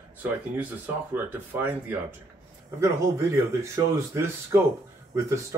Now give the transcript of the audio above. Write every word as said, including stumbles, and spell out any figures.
So I can use the software to find the object. I've got a whole video that shows this scope with the star.